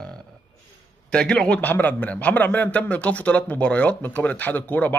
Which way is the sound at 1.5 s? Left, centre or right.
Left.